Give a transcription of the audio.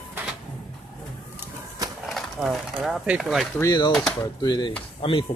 And I paid for like 3 of those for 3 days. I mean, for